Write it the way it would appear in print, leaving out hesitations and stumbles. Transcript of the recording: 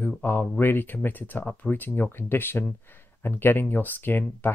Who are really committed to uprooting your condition and getting your skin back.